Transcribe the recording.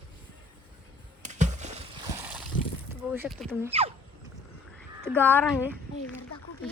बघू शकता तुम्ही, ते गार आहे.